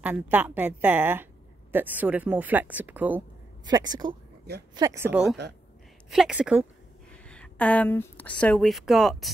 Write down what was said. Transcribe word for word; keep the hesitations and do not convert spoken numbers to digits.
And that bed there that's sort of more flexible. Flexible? Yeah. Flexible. I like that. Flexible. Um, so we've got